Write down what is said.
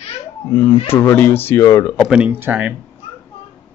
to reduce your opening time.